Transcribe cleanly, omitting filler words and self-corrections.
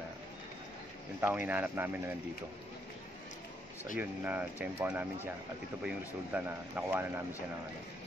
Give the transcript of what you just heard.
Yung taong hinahanap namin na nandito. So yun, na-tsempo namin siya. At ito po yung resulta na nakuha na namin siya ng ano.